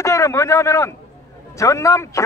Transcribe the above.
어제는 뭐냐면은 전남.